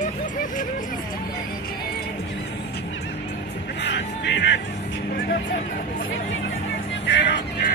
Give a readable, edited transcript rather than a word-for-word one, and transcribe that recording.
Come on, Steven! Get up there!